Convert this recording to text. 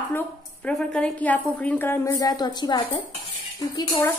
आप लोग प्रेफर करें कि आपको ग्रीन कलर मिल जाए तो अच्छी बात है, क्योंकि थोड़ा।